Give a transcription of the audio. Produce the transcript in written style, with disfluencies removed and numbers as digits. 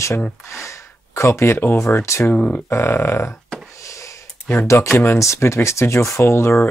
Copy it over to your documents, Bitwig Studio folder,